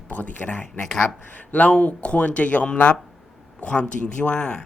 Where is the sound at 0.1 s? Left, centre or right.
Left.